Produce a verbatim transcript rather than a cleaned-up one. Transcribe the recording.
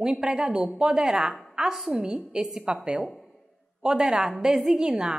O empregador poderá assumir esse papel, poderá designar.